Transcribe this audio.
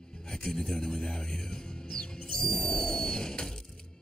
I couldn't have done it without you.